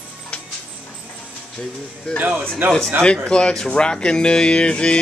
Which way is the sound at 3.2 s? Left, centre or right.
Centre.